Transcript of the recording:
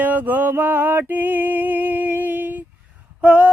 গো মাটি। ও।